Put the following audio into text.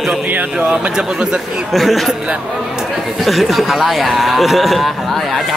Dong, iya dong, menjemput rezeki 2009. Halal ya, halal ya.